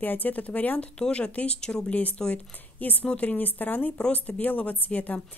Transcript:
Этот вариант тоже 1000 рублей стоит. И с внутренней стороны просто белого цвета.